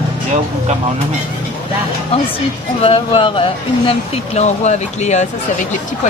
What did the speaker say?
Ensuite, on va avoir une nem prik, là on voit avec les, ça c'est avec les petits pois.